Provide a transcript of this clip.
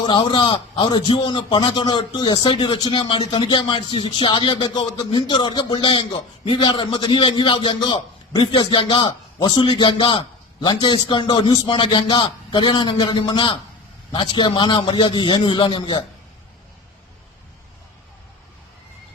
ಅವರ ಜೀವವನ್ನು ಪಣ ತೊಡಗಿಟ್ಟು SIT ರಚನೆ ಮಾಡಿ ತನಿಖೆ ಮಾಡಿಸಿ ಶಿಕ್ಷೆ ಆಗ್ಲೇಬೇಕು ಅಂತ ನಿಂತಿರೋರ್ಗೆ ಬುಲ್ಡೆ ಗ್ಯಾಂಗು. ನೀವ್ಯಾರ ಮತ್ತೆ? ನೀವ್ಯಾವ gang? Brief case ಗ್ಯಾಂಗ, ವಸೂಲಿ ಗ್ಯಾಂಗ, ಲಂಚ ಇಸ್ಕೊಂಡು ನ್ಯೂಸ್ ಮಾಡೋ ಗ್ಯಾಂಗ? ಕರಿಯೋಣ ನಂಗಾರ ನಿಮ್ಮನ್ನ. ನಾಚಿಕೆ, ಮಾನ, ಮರ್ಯಾದೆ ಏನೂ ಇಲ್ಲ ನಿಮ್ಗೆ.